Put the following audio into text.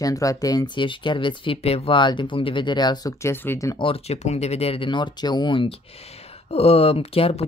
Centru atenție și chiar veți fi pe val din punct de vedere al succesului, din orice punct de vedere, din orice unghi. Chiar.